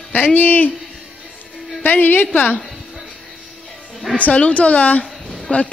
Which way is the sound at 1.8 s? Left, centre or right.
Left.